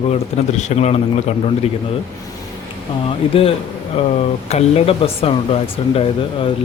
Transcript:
അപകടത്തിന്റെ ദൃശ്യങ്ങളാണ് നിങ്ങൾ കണ്ടുകൊണ്ടിരിക്കുന്നത്. ഇത് കല്ലട ബസ്സാണ് കേട്ടോ ആക്സിഡന്റ് ആയത്.